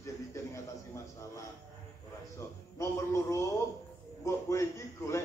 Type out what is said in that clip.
Jerigen ngatasi masalah. Ora iso. Nomor loro, mbok kowe iki golek.